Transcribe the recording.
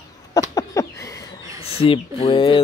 Sí, pues.